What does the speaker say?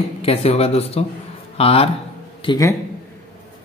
कैसे होगा दोस्तों, आर, ठीक है।